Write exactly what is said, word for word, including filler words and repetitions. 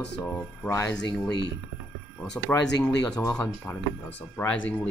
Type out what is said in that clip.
Surprisingly. 어, surprisingly가 정확한 발음입니다. Surprisingly.